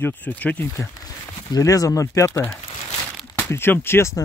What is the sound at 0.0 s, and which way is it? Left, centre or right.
Speech, left.